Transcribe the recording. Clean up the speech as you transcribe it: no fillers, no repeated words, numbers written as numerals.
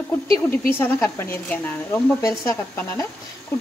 குட்டி குட்டி பீஸாக தான் கட் பண்ணியிருக்கேன் நான், ரொம்ப பெருசாக கட் பண்ணலை.